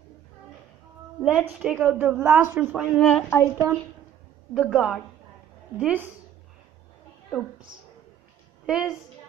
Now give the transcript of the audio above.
Let's take out the last and final item, the guard. This